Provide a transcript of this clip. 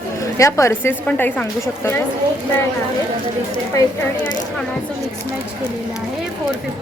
या पर्सेस पण ताई सांगू शकता का? स्पोक बॅग आहे, पैठणी आणि खणाचं मिक्स मॅच केलेलं आहे, 450.